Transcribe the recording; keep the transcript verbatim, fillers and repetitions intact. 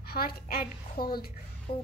Hot and cold.